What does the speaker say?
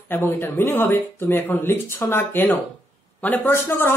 এবং এটার মিনিং হবে তুমি এখন লিখছো না কেন, মানে প্রশ্ন করা।